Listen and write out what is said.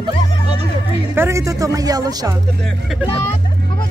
Pero ito to, may yellow siya. Black.